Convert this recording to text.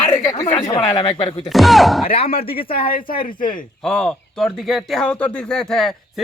আরে কান সবাই একবার কইতেছে। আরে আমার দিকে চাই চাই রইছে। হ, তোর দিকে টেহাও তোর দিকে চাইছে।